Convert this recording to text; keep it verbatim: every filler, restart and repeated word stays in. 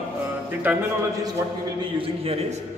Uh, the terminologies what we will be using here is.